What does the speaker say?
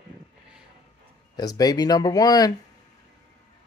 That's baby number one.